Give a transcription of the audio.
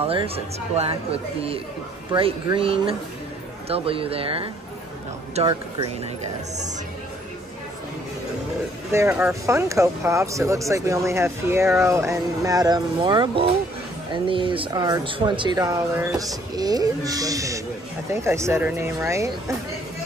It's black with the bright green W there. Well, dark green, I guess. There are Funko Pops. It looks like we only have Fiero and Madame Morrible, and these are $20 each. I think I said her name right.